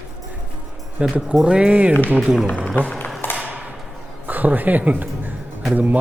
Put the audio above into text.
ഇതിനകത്ത് കുറേ എഴുത്തുകുത്തുകളുണ്ട് കേട്ടോ, കുറേ ഉണ്ട്. അടുത്ത്.